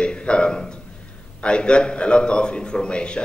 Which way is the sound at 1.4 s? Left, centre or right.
Centre.